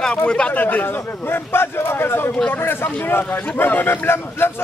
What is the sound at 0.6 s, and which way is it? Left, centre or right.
Speech, left.